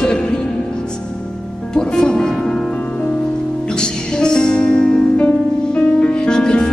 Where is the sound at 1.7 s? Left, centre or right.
Centre.